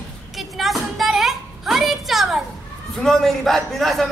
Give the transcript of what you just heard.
कितना सुंदर है हर एक चावल। सुनो मेरी बात बिना समय।